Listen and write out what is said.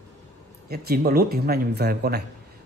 S9 Plus thì hôm nay mình về con này.